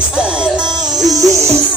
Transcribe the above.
Style Remix.